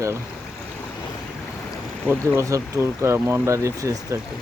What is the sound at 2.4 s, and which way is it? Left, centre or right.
Speech, right.